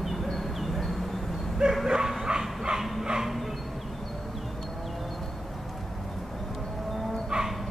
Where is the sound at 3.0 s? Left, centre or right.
Centre.